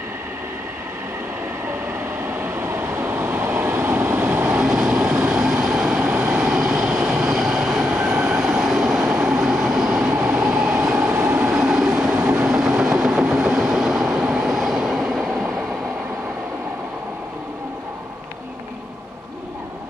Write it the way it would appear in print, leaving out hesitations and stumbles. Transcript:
(no speech)